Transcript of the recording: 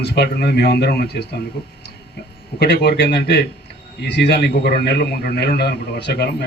Municipality ఉన్నది, మేమందరం ఉన్నాం చేస్తేందుకు. ఒకటే కోరిక ఏంటంటే ఈ సీజన్లో ఇంకొక 2 నెలలు 3 నెలలు ఉండదు అనుకుంటా వర్షాకాలం.